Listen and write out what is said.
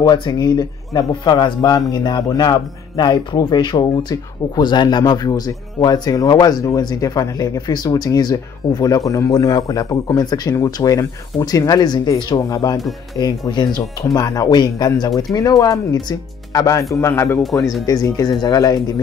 Wathengile nabufakazi bami nginabo nabo nayi proof esho ukuthi uKhuzani lama views wathengile. Ungakwazi ukwenza into efana leyo? Ngifisa ukuthi ngizwe uvo lwakho nombono wakho lapho kwi-comment section ukuthi wena uthini ngalezi zinto ey'shiwo ngabantu ey'nkundleni zokuxhumana wey'ngane zakwethu. Mina wami ngithi abantu uma ngabe kukhona izinto ezinhle ezenzakalayo endimeni.